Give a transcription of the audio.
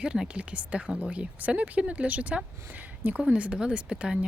Кількість технологій. Все необхідне для життя. Нікого не задавались питання.